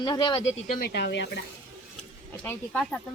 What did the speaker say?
ન રહેવા દેતી ટમેટા હવે આપણા. એટલે અહીંથી કાસા.